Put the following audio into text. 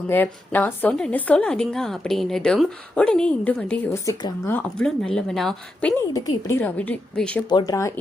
நான் சொன்னேன்னு சொல்லாதீங்க அப்படின்னதும் உடனே இந்து வந்து யோசிக்கிறாங்க, அவ்வளோ நல்லவனா, பின்ன இதுக்கு இப்படி ரவுடி வேஷம் போடுறான்?